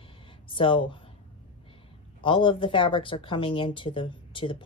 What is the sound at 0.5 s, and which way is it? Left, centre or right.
Speech, centre.